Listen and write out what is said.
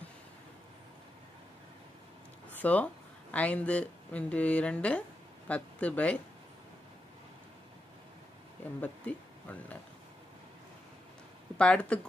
So 5 × 2 10 by 81. இப்போ அடுத்து.